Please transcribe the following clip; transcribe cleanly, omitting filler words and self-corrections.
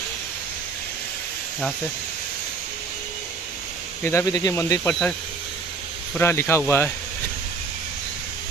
यहाँ से इधर भी देखिए मंदिर परिसर पूरा लिखा हुआ है।